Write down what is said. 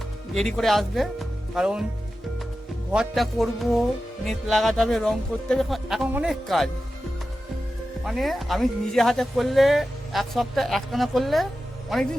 দেরি করে আসবে, কারণ ঘরটা করব, নেট লাগাতে হবে, রং করতে হবে, এখন অনেক কাজ। মানে আমি নিজে হাতে করলে এক সপ্তাহ একটানা করলে অনেকদিন।